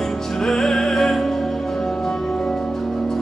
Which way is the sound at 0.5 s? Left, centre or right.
Centre.